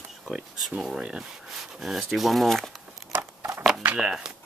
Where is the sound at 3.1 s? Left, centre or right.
Right.